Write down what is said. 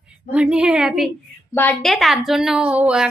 মানে happy birthday, তার জন্য ও।